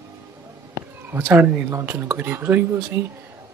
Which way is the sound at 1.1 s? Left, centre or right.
Right.